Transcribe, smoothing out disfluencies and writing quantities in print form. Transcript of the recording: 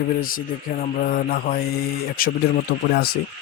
পেরেছি। দেখেন আমরা না হয় 100 ফিটের মতো উপরে আছি।